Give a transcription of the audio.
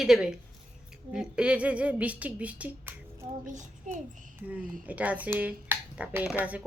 দেবে? এই যে যে বিস্টিক বিস্টিক। এটা আছে, তারপরে এটা আছে।